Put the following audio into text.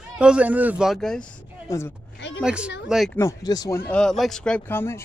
That was the end of the vlog, guys. Let's go. Like, no, just one. Like, subscribe, comment.